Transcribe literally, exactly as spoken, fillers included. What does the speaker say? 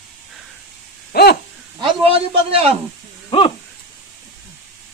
હા. આજ રોણાજી બગડ્યા. હું.